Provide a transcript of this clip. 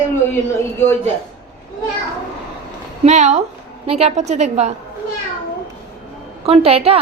ম্যাও নাকি আপাচে দেখবা? কোনটা এটা?